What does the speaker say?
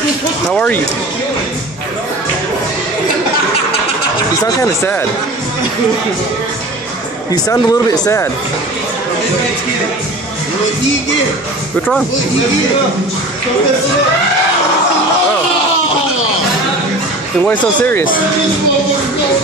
How are you? You sound kind of sad. You sound a little bit sad. What's wrong? Oh. Then why so serious?